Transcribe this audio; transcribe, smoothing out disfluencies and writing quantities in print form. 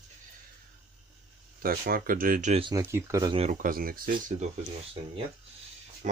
Так, марка JJ's, накидка, размер указан XL, следов износа нет.